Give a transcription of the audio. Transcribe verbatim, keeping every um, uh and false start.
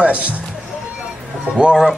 West. War.